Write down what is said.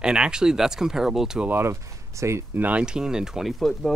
And actually that's comparable to a lot of, say, 19 and 20 foot boats.